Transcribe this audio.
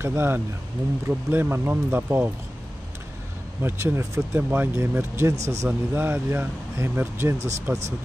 Catania, un problema non da poco, ma c'è nel frattempo anche emergenza sanitaria e emergenza spazzatura.